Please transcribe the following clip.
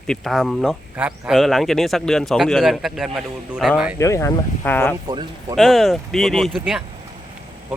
ติดตามเนาะ ครับครับ เออหลังจากนี้สักเดือนสองเดือน สักเดือนมาดูได้ไหม เดี๋ยวไอ้หันมาพา ฝน เออ ดี ฝน ดี หมดชุดเนี้ย